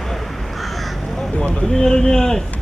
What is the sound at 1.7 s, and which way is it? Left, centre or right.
Speech, centre.